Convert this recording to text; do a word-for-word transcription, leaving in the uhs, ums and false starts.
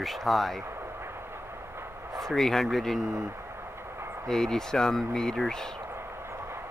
High, three hundred eighty some meters.